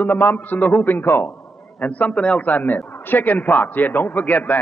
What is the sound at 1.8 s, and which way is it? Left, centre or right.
A man's voice, centre.